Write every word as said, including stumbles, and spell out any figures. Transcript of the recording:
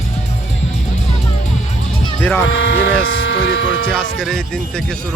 বিরাট image তৈরি করেছে আজকের এই দিন থেকে শুরু।